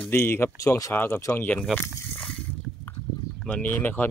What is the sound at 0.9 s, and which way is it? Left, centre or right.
Speech, left.